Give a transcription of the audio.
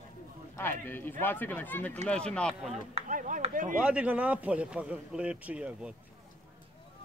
Ajde, izbaci ga, nek leži napolju. Vadi ga napolje pa ga leči, jebote.